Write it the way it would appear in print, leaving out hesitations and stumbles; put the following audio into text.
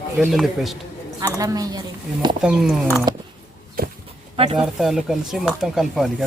వెల్లుల్లి పేస్ట్. అల్లం వేయరు. ఈ మొత్తం పదార్థాలు కలిసి మొత్తం కలపాలి.